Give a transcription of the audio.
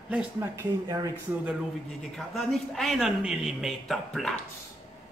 Lässt McCain, Erickson oder Lovick GGK da nicht einen Millimeter Platz.